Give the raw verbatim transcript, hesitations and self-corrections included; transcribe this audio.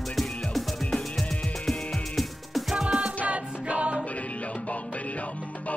Come on, let's go.